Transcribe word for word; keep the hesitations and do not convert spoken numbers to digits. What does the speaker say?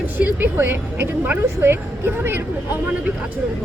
শিল্পী হয়ে, একজন মানুষ হয়ে কিভাবে এরকম অমানবিক আচরণ?